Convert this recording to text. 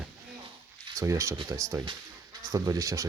Co jeszcze tutaj stoi? 126.